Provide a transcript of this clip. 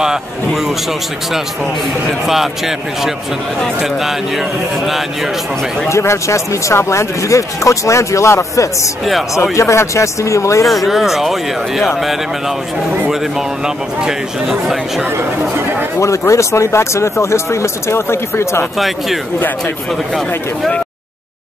We were so successful in 5 championships in 9 years for me. Did you ever have a chance to meet Chop Landry? Because you gave Coach Landry a lot of fits. Yeah. So did you ever have a chance to meet him later? Sure. Oh yeah. Yeah. I met him and I was with him on a number of occasions and things. Sure. One of the greatest running backs in NFL history, Mr. Taylor. Thank you for your time. Well, thank you. Yeah, thank you for the comment. Thank you.